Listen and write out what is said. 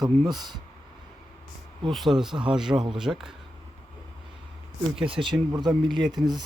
Muhatabımız uluslararası harcırah olacak. Ülke seçin. Burada milliyetinizi.